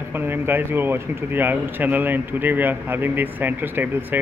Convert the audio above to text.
Name guys, you are watching to the iWood channel, and today we are having this center table set.